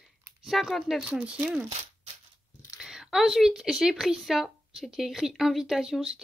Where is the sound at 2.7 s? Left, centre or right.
Centre.